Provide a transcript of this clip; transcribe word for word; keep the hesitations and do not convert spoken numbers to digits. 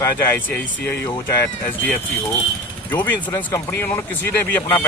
है, चाहे आई सी आई सी आई हो, चाहे H D F C हो, जो भी इंश्योरेंस कंपनी, उन्होंने किसी ने भी अपना।